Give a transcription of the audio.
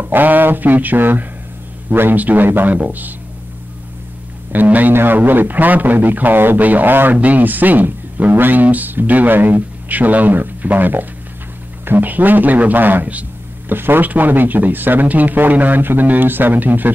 All future Rheims Douay Bibles, and may now really properly be called the RDC, the Rheims Douay Chaloner Bible. Completely revised. The first one of each of these, 1749 for the new, 1750.